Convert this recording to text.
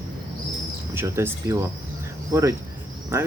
Хоча отець Піо говорить, навіть.